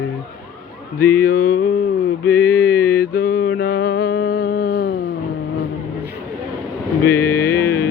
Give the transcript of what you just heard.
দিও বেদনা।